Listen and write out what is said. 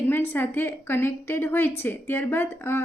Segment સાથે connected હોય છે. ત્યારબાદ.